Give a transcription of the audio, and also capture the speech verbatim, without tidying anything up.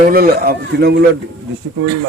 তৃণমূলৰ তৃণমূলৰ ডিষ্ট্ৰিক্ট কমিটিৰ।